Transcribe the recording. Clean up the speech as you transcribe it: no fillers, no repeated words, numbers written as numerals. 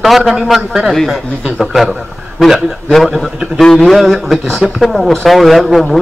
Dos organismos diferentes. Sí, distintos, claro. Mira, yo diría de que siempre hemos gozado de algo muy